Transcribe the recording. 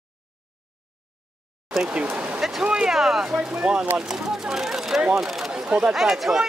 Thank you. Latoya. One, one. One. Pull that back.